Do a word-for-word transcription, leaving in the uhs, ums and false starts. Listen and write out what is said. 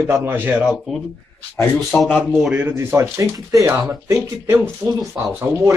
Dado uma geral, tudo. Aí o soldado Moreira disse: olha, tem que ter arma, tem que ter um fundo falso. Aí o Moreira